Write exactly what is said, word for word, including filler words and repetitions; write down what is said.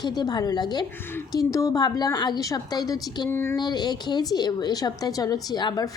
খেতে ভালো লাগে। কিন্তু ভাবলাম আগের সপ্তাহে তো চিকেনের এ খেয়েছি, এ সপ্তাহে চলো আবার।